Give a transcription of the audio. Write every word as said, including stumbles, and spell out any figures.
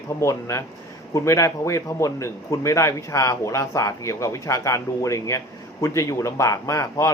พระมนต์นะคุณไม่ได้พระเวทพระมนต์หนึ่งคุณไม่ได้วิชาโหราศาสตร์เกี่ยวกับวิชาการดูอะไรเงี้ยคุณจะอยู่ลำบากมากเพราะ